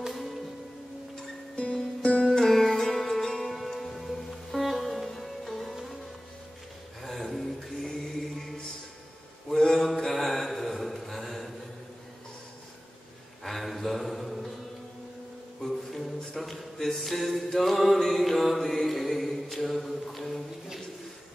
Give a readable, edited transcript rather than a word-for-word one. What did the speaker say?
And peace will guide the planets, and love will feel strong. This is the dawning of the age of Aquarius.